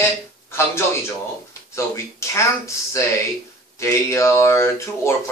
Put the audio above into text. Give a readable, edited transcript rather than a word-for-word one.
감정이죠. So we can't say they are true or false.